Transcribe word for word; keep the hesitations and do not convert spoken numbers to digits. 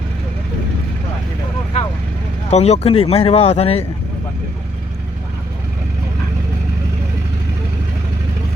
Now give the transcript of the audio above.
ต้องยกขึ้นอีกไหมหรือว่าเอาเท่านี้